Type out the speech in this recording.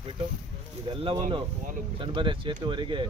ಬಿಟ್ಟು ಇವೆಲ್ಲವನ್ನು ಚನ್ನಬನೆ ಸೇತುವೆವರೆಗೆ.